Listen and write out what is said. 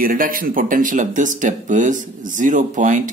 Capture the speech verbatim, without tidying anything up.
The reduction potential of this step is zero point.